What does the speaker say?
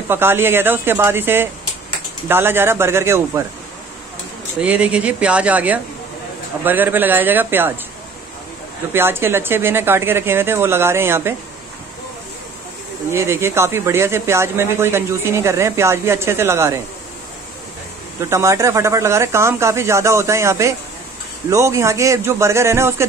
पका लिया गया था, उसके बाद इसे डाला जा रहा है बर्गर के ऊपर। तो ये देखिए जी प्याज आ गया, अब बर्गर पे लगाया जाएगा प्याज। जो प्याज के लच्छे भी इन्हें काट के रखे हुए थे वो लगा रहे हैं यहाँ पे। तो ये देखिए काफ़ी बढ़िया से प्याज में भी कोई कंजूसी नहीं कर रहे हैं, प्याज भी अच्छे से लगा रहे हैं। तो टमाटर फटाफट लगा रहे हैं। काम काफ़ी ज़्यादा होता है यहाँ पे। लोग यहाँ के जो बर्गर है ना उसके